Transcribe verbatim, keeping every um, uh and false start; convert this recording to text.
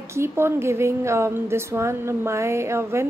Keep on giving um, this one my uh, when.